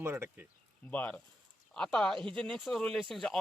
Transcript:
100%. बरं, आता हे जे नेक्स्ट रिलेशन.